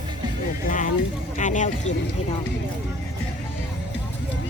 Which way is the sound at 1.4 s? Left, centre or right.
Left.